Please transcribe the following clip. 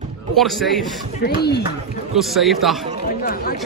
What a save. Good save that.